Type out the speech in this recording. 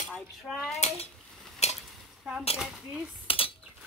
I try. Come get this.